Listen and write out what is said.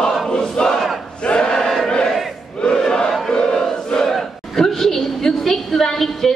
Kırşehir Yüksek Güvenlik.